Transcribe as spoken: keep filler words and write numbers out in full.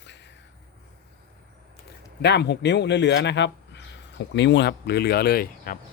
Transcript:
ด้าม หก นิ้วเหลือๆนะครับ หก นิ้วนะครับเหลือๆเลยครับ